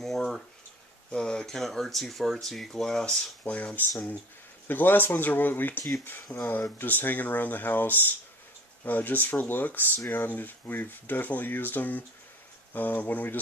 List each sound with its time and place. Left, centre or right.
0.0 s a sound: centre
1.1 s speech: centre
3.4 s speech: left
4.6 s speech: left
6.3 s speech: left
6.8 s speech: left